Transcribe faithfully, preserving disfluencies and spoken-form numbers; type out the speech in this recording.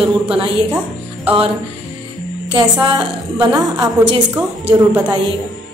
ज़रूर बनाइएगा और कैसा बना आप मुझे इसको ज़रूर बताइएगा।